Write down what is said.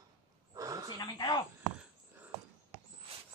Ubusin namin kayo!